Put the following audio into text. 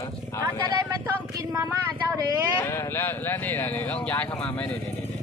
เขาจะได้ไม่ต้องกินมาม่าเจ้าเด้ เออแล้วนี่นะนี่ต้องย้ายเข้ามาไหมนี่นี่นี่